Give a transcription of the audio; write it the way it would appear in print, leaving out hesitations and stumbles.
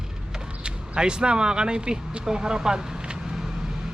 Ayos na mga kanaypi, itong harapan.